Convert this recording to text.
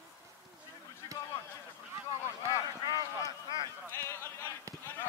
Крути головой, крути головой, да.